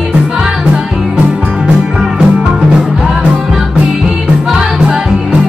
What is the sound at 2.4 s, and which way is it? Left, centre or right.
Music, right.